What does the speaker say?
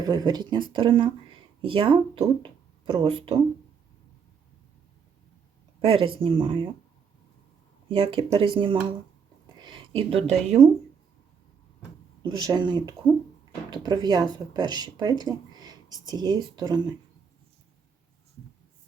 Виворітня сторона. Я тут просто перезнімаю, як і перезнімала, і додаю вже нитку, тобто пров'язую перші петлі з цієї сторони.